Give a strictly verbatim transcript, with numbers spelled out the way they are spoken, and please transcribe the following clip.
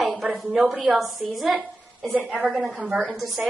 But if nobody else sees it, is it ever gonna convert into sales?